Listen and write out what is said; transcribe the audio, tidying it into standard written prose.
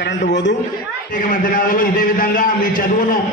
Current పోదు. ధన్యవాదాలు. ఇదే విధంగా మీ చదువును.